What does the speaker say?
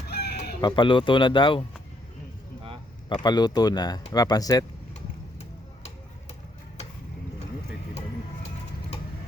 Papaluto na daw. Papaluto na. Diba, pansit?